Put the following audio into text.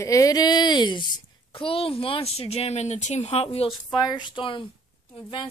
It is Cool Monster Jam and the Team Hot Wheels Firestorm Advanced.